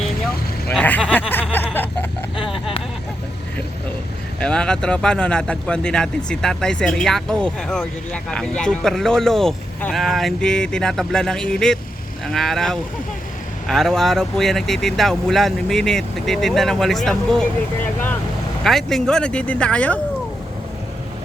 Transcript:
Ninyo. Oo. Eh, mga katropa, no, natagpuan din natin si Tatay Seriaco, Oh, ang super lolo na hindi tinatabla ng init ng araw. Araw-araw po yan nagtitinda, umulan, uminit, nagtitinda ng walis tambo. Talaga. Kahit linggo, nagtitinda kayo?